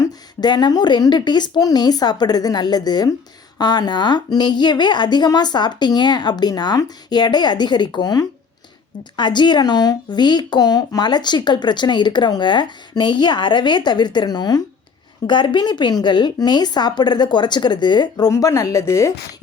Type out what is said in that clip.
தினமும் 2 டீஸ்பூன் நெய் சாப்பிட்றது நல்லது. ஆனால் நெய்யவே அதிகமாக சாப்பிட்டீங்க அப்படின்னா எடை அதிகரிக்கும். அஜீரணம், வீக்கம், மலச்சிக்கல் பிரச்சனை இருக்கிறவங்க நெய்யை அறவே தவிர்த்திடணும். கர்ப்பிணி பெண்கள் நெய் சாப்பிட்றத குறைச்சிக்கிறது ரொம்ப நல்லது.